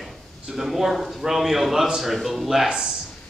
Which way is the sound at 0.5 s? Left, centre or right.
Centre.